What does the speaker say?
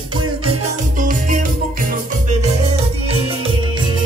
Después de tanto tiempo que no supe de ti.